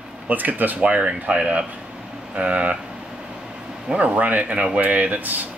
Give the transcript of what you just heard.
Let's get this wiring tied up. I want to run it in a way that's